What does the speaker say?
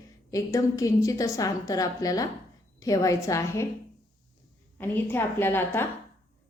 एकदम किंचित असं अंतर आपल्याला ठेवायचं आहे. आणि इथे आपल्याला आता